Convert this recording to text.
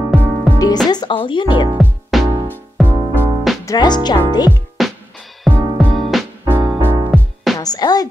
This is all you need. Dress cantik, tas elegan.